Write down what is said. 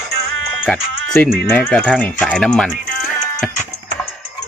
กัดสิ้นแม้กระทั่งสายน้ำมัน